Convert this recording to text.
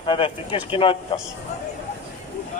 Εκπαιδευτικής Κοινότητας.